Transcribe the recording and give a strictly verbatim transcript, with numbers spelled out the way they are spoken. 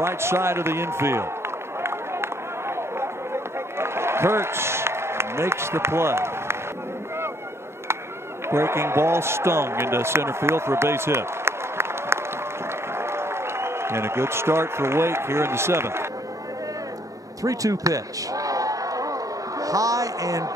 Right side of the infield. Kurtz makes the play. Breaking ball stung into center field for a base hit. And a good start for Wake here in the seventh. three two pitch. High and